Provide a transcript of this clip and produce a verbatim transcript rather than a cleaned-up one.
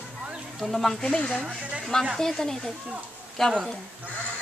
तो लोग मांगते नहीं रहे? मांगते हैं तो नहीं देती। क्या बोलते हैं?